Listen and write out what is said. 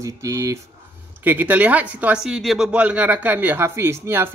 Positif. Okey, kita lihat situasi dia berbual dengan rakan dia, Hafiz. Ni Hafiz.